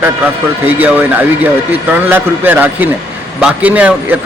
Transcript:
Transfer થઈ ગયા હોય ને આવી ગયા હોય તો એ 3 લાખ રૂપિયા રાખીને બાકીને.